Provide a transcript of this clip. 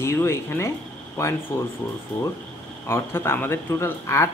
0 এখানে 0.444, অর্থাৎ আমাদের টোটাল 8।